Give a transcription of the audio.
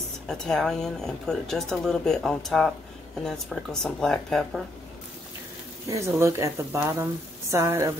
Italian and put just a little bit on top and then sprinkle some black pepper. Here's a look at the bottom side of